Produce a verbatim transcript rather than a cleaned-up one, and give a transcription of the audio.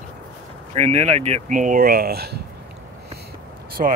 And then I get more, uh, so I